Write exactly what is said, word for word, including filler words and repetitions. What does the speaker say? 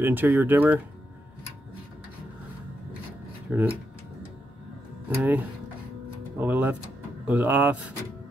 Interior dimmer. Turn it. Okay. All the way left goes off.